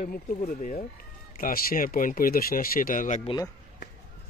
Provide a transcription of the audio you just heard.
মুক্ত করে দেয়। তা আসছে, হ্যাঁ, পয়েন্ট পরিদর্শন আসছে, এটা আর রাখবো না।